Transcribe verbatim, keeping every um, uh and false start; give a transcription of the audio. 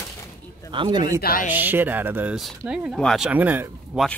I'm gonna eat the shit out of those. No, you're not. Watch, I'm gonna watch.